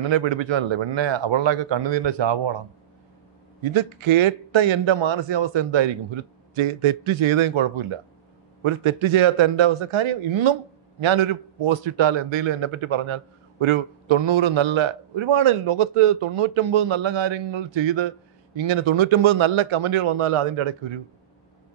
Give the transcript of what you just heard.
പെണ്ണിനെ പീഡിപ്പിച്ചവനല്ലേ, പെണ്ണെ അവളുടെയൊക്കെ കണ്ണുനീരിന്റെ ശാപമാണ്. ഇത് കേട്ട എന്റെ മാനസികാവസ്ഥ എന്തായിരിക്കും? ഒരു തെറ്റ് ചെയ്തതും കുഴപ്പമില്ല, ഒരു തെറ്റ് ചെയ്യാത്ത എന്റെ അവസ്ഥ. കാര്യം ഇന്നും ഞാനൊരു പോസ്റ്റ് ഇട്ടാൽ എന്തെങ്കിലും എന്നെപ്പറ്റി പറഞ്ഞാൽ ഒരു 90 നല്ല, ഒരുപാട് ലോകത്ത് 99 നല്ല കാര്യങ്ങൾ ചെയ്ത് ഇങ്ങനെ 99 നല്ല കമൻറ്റുകൾ വന്നാൽ അതിന്റെ ഇടയ്ക്കൊരു